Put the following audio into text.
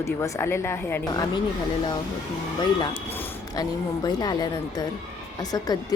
दिवस आलेला आहे आणि आम्ही निघालेलो आहोत मुंबईला. आणि मुंबईला आल्यानंतर असं कधी.